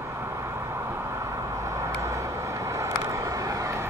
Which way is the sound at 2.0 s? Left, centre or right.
Right.